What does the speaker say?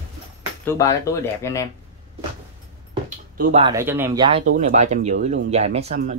Túi ba cái túi đẹp nha anh em. Túi ba để cho anh em giá cái túi này 350 luôn, dài mét xăm.